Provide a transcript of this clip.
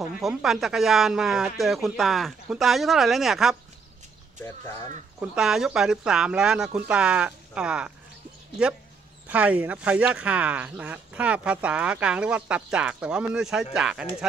ผมปั่นจักรยานมาเจอคุณตา คุณตาอายุเท่าไหร่แล้วเนี่ยครับ 83 คุณตาอายุ83แล้วนะคุณตา เย็บไผ่นะไผ่ยาคานะฮะถ้าภาษากลางเรียกว่าตับจาก แต่ว่ามันไม่ใช้จากอันนี้ใช้